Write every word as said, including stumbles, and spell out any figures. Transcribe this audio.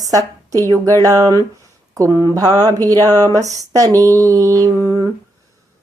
शक्तियुगलां कुम्भाभिरामस्तनीम्।